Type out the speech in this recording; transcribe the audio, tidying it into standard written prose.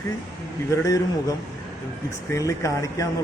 ഇവരുടെ ഒരു മുഖം ബിഗ് സ്ക്രീനിൽ കാണിക്കാന്നുള്ള.